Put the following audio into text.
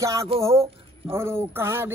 आएको हो और कहाँ।